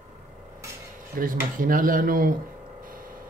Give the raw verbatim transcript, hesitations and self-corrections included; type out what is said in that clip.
Gris marginal لأنه.